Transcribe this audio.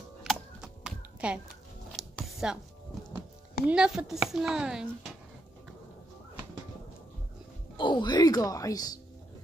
Okay, so enough with the slime. Oh, hey guys.